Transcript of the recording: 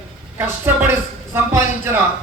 కష్టపడి సంపాదించిన.